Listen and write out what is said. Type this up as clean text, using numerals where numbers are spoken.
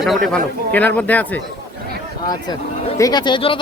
মোটামুটি ভালো কেনার মধ্যে আছে। আচ্ছা ঠিক আছে, এই জোড়া।